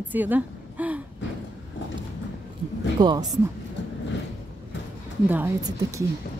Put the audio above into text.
Ці, да? Класно. Да, і це такі.